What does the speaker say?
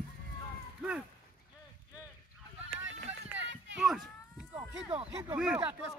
Lift. Push. Keep going, keep going, keep going. You got this.